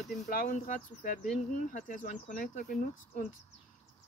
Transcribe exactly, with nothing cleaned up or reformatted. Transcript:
Den blauen Draht zu verbinden, hat er so einen Connector genutzt und